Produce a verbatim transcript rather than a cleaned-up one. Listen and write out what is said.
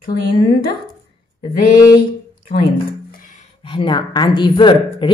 Cleaned, they cleaned. هنا عندي verb.